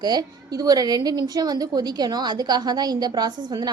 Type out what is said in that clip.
இது ஒரு 2 நிமிஷம் வந்து கொதிக்கணும். அதுக்காக தான் இந்த ப்ராசஸ் வந்து நான்.